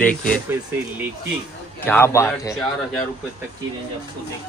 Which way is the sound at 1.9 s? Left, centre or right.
Centre.